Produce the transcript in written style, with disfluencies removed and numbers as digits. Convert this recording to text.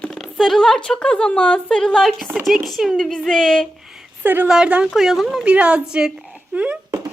Sarılar çok az ama sarılar küsecek şimdi bize. Sarılardan koyalım mı birazcık? Hı?